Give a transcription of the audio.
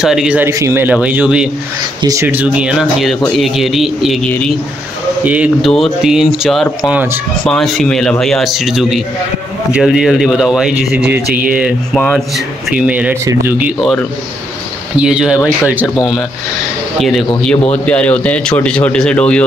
सारी की सारी फीमेल है भाई, जो भी ये शिट्जू की है ना। ये देखो एक एरी, एक एरी, 1 2 3 4 5, 5 फीमेल है भाई आज शिट्जू की। जल्दी जल्दी बताओ भाई जिसे जिसे चाहिए। 5 फीमेल है शिट्जू की। और ये जो है भाई कल्चर पॉम है, ये देखो ये बहुत प्यारे होते हैं, छोटे छोटे से डॉगी।